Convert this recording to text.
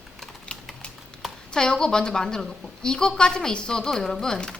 자, 요거 먼저 만들어 놓고 이거까지만 있어도 여러분.